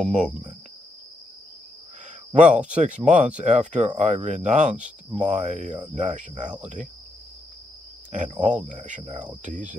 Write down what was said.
Movement. Well, 6 months after I renounced my nationality, and all nationalities.